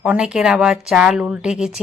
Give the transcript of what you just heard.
অনেকের আবার চাল উল্টে গেছে।